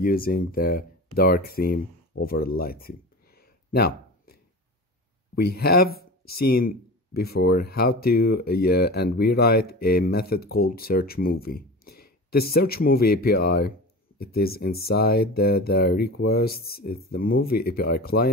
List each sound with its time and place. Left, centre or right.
0.0 s speech: left
3.3 s a sound: left
5.3 s speech: left